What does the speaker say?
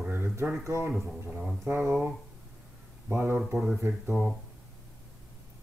Correo electrónico, nos vamos al avanzado, valor por defecto.